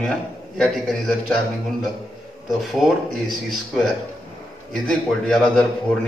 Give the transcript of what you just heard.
या ठिकाणी जर चारने गुणलं तर 4 AC square is equal to, याला जर फोरने.